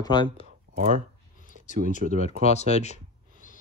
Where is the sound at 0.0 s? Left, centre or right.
Centre.